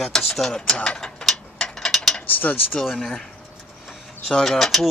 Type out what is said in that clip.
Got the stud up top. Stud's still in there. So I gotta pull.